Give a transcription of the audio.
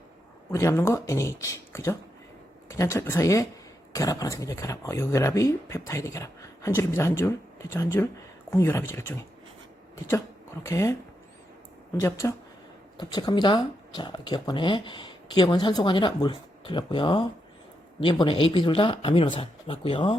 오른쪽에 남는 거 NH. 그죠? 괜찮죠? 이 사이에 결합 하나 생기죠. 결합. 요 결합이 펩타이드 결합. 한 줄입니다. 한 줄. 됐죠? 한 줄. 공유결합이죠. 일종의. 됐죠? 그렇게. 문제 없죠? 답체크합니다. 자, 기역번에 기역은 산소가 아니라 물. 틀렸고요. 니은번에 A, B 둘 다 아미노산. 맞고요.